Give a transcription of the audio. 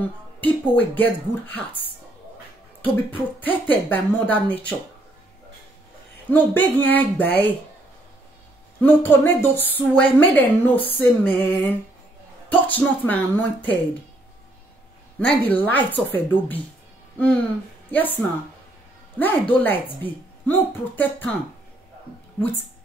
People wey get good hearts to be protected by Mother Nature. No beg yan gba e. No tornado swear, make dem know say, man, touch not my anointed. Na the light of Edo be. Yes na. Na Edo light be. Mo protect am with.